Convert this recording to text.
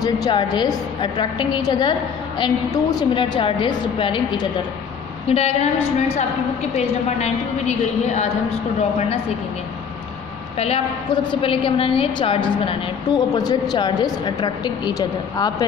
Charges attracting each other and two similar charges repelling each other. ये diagram students आपकी book के page number 90 पे भी दी गई है। आज हम इसको ड्रॉ करना सीखेंगे। पहले आपको सबसे पहले क्या बनाना है, चार्जेस बनाने हैं। Two opposite charges attracting each other. आप।